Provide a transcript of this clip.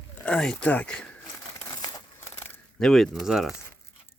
Ай, так. Не видно зараз.